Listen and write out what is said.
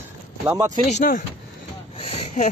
Lambat finish na?